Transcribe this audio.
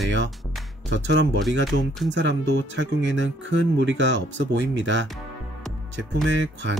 저처럼 머리가 좀 큰 사람도 착용에는 큰 무리가 없어 보입니다. 제품의